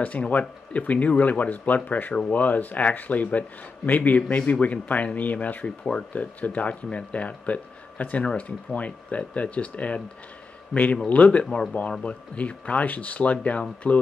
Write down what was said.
Interesting what if we knew really what his blood pressure was actually, but maybe we can find an EMS report to document that. But that's an interesting point that just made him a little bit more vulnerable. He probably should slug down fluid.